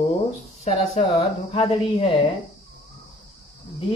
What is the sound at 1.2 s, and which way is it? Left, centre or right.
Speech, left.